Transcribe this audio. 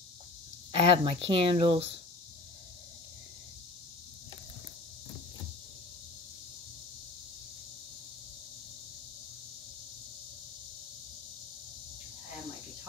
I have my candles. I have my guitar.